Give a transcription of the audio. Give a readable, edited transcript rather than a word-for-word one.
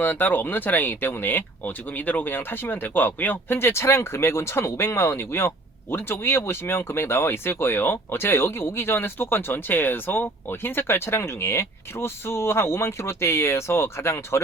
따로 없는 차량이기 때문에 지금 이대로 그냥 타시면 될 것 같고요. 현재 차량 금액은 1,500만 원이고요. 오른쪽 위에 보시면 금액 나와 있을 거예요. 제가 여기 오기 전에 수도권 전체에서 흰 색깔 차량 중에 키로수 한 5만 킬로대에서 가장 저렴.